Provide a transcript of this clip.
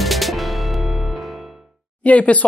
E aí, pessoal,